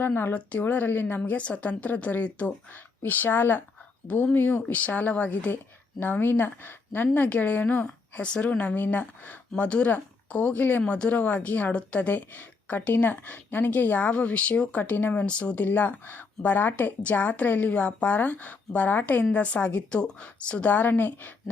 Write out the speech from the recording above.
1947ರಲ್ಲಿ ನಮಗೆ ಸ್ವಾತಂತ್ರ್ಯ ದೊರೆಯಿತು. ವಿಶಾಲ, ಭೂಮಿಯು ವಿಶಾಲವಾಗಿದೆ. ನವೀನ, ನನ್ನ ಗೆಳೆಯನ ಹೆಸರು ನವೀನ. ಮಧುರ, ಕೋಗಿಲೆ ಮಧುರವಾಗಿ ಹಾಡುತ್ತದೆ. ಕಠಿಣ, ನನಗೆ ಯಾವ ವಿಷಯವೂ ಕಠಿಣವೆನಿಸುವುದಿಲ್ಲ. ಭರಾಟೆ, ಜಾತ್ರೆಯಲ್ಲಿ ವ್ಯಾಪಾರ ಭರಾಟೆಯಿಂದ ಸಾಗಿತು. ಸುಧಾರಣೆ.